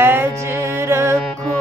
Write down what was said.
रखो।